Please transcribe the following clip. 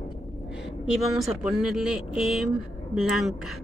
Y vamos a ponerle en blanca.